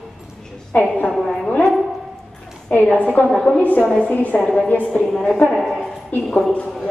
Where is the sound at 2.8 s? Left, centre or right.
Left.